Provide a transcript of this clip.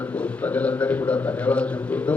ప్రజలందరికీ కూడా ధన్యవాదాలు చెప్పుకుంటూ.